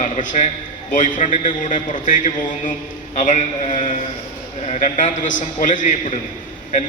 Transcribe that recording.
പക്ഷേ ബോയ് ഫ്രണ്ടിന്റെ കൂടെ പുറത്തേക്ക് പോകുന്നു. അവൾ രണ്ടാം ദിവസം കൊല ചെയ്യപ്പെടുന്നു.